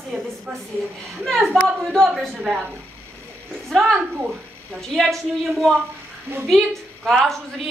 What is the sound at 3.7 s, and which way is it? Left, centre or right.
A woman's voice, centre.